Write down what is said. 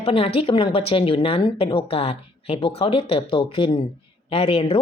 ปัญหาที่กำลังเผชิญอยู่นั้นเป็นโอกาสให้พวกเขาได้เติบโตขึ้น ได้เรียนรู้